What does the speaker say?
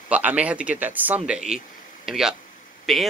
But I may have to get that someday. And we got Bam.